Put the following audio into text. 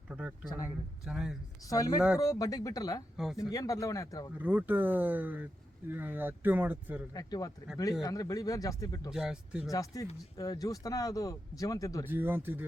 Product. ಚೆನ್ನಾಗಿದೆ. ಚೆನ್ನಾಗಿದೆ. ಸಾಯಿಲ್ಮೇಟ್ pro ಬಡ್ಡಿಗೆ ಬಿಟ್ರಲ್ಲ, ಹೌದು. ನಿಮ್ಗೆ ಏನ್ ಬದಲಾವಣೆ ಆತ್ರಿ ಅವಾಗ? ರೂಟ್ ಆಕ್ಟಿವ್ ಮಾಡುತ್ತೆ ಸರ್ ಅದು. ಆಕ್ಟಿವ್ ಆತ್ರಿ. ಬಿಳಿ ಅಂದ್ರೆ ಬಿಳಿ ಬೇರ್ ಜಾಸ್ತಿ ಬಿಟ್ಟು. ಜಾಸ್ತಿ. ಜಾಸ್ತಿ ಜ್ಯೂಸ್ ತನ ಅದು ಜೀವಂತ ಇದ್ದು ರೀ. ಜೀವಂತ ಇದು.